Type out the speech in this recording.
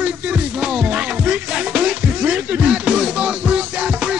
Freak it home. Freak that freak, freak. Now do you wanna freak that freak?